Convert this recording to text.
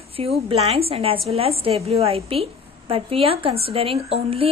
Few blanks and as well as WIP, but we are considering only